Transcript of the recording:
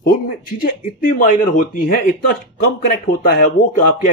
वो चीजें इतनी माइनर होती हैं, इतना कम कनेक्ट होता है वो कि आपके।